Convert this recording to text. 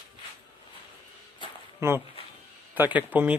Ну, так як помітно.